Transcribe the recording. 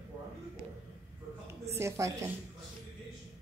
See if I can.